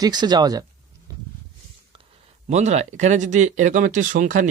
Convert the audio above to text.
ট্রিক্সে যাওয়া যাক। বন্ধুরা, এখানে যদি এরকম একটি সংখ্যা নিই।